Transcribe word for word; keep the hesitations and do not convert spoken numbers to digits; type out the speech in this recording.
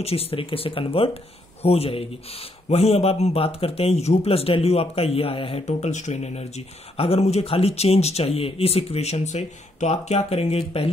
कुछ इस तरीके से कन्वर्ट हो जाएगी। वहीं अब आप बात करते हैं you plus del you आपका ये आया है total strain energy. अगर मुझे खाली चेंज चाहिए इस इक्वेशन से तो आप क्या करेंगे, पहली।